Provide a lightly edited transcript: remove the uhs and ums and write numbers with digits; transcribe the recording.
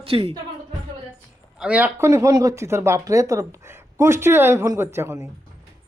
তোর ফোন করতে হবে, চলে যাচ্ছি। আমি এক্ষুনি ফোন করছি তোর বাপরে, তোর গোষ্ঠীর আমি ফোন করছি এখনই।